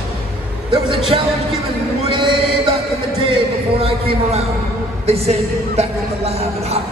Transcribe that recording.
There was a challenge given way back in the day before I came around. They said, back in the lab at Hot.